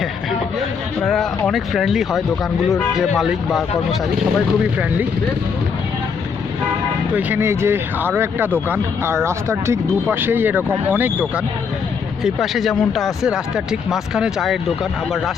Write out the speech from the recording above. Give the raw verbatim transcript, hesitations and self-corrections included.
ওনারা অনেক ফ্রেন্ডলি হয়, দোকানগুলোর যে মালিক বা কর্মচারী সবাই খুবই ফ্রেন্ডলি। তো এখানে এই যে আরও একটা দোকান, আর রাস্তার ঠিক দুপাশেই এরকম অনেক দোকান। এই পাশে যেমনটা আছে, রাস্তার ঠিক মাঝখানে চায়ের দোকান, আবার।